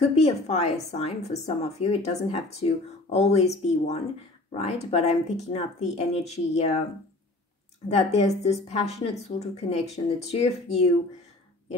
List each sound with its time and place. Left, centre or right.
0.0 s a woman's voice: left
7.9 s a woman's voice: left